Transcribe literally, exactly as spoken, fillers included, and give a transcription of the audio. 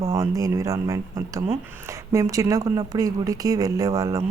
బాగుంది ఎన్విరాన్మెంట్ మొత్తము. మేము చిన్నగా ఉన్నప్పుడు ఈ గుడికి వెళ్ళే వాళ్ళము.